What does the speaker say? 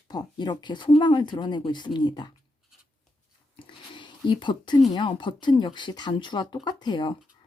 이렇게 소망을 드러내고 있습니다. 이 버튼이요. 버튼 역시 단추와 똑같아요.